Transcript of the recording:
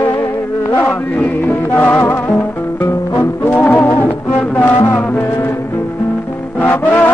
La vida con tus verdades.